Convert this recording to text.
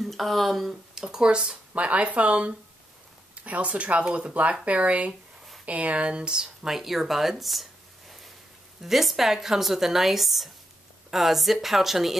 Of course, my iPhone. I also travel with a BlackBerry and my earbuds. This bag comes with a nice zip pouch on the